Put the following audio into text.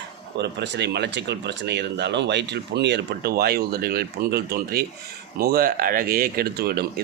ஒரு பிரச்சனை, மலச்சிக்கல் பிரச்சனை இருந்தாலும் வயிற்றில் புண் ஏற்பட்டு வாய் உதடுகளில் புண்கள் தோன்றி முக அழகையே கெடுத்துவிடும்.